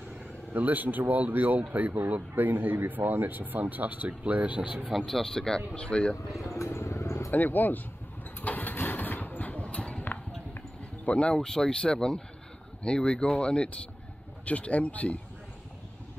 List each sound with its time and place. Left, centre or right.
0.5 s speech: right
4.9 s speech: centre
6.4 s vehicle: left
7.2 s speech: left
8.4 s engine: left
8.7 s vehicle: left
11.1 s speech: left